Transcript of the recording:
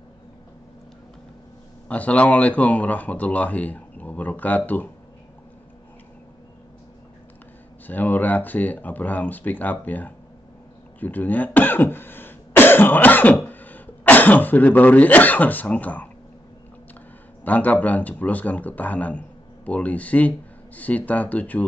Assalamualaikum warahmatullahi wabarakatuh. Saya mau reaksi Abraham Speak Up ya. Judulnya Firli Bahuri tersangka tangkap dan jebloskan ke tahanan. Polisi sita 7